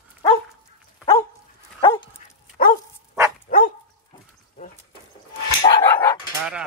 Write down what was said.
Tara.